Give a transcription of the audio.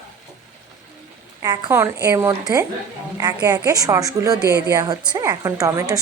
এখন এর মধ্যে একে একে সসগুলো দিয়ে দেওয়া হচ্ছে। এখন টমেটো।